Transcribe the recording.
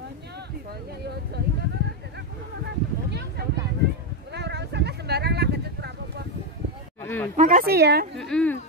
Makasih ya.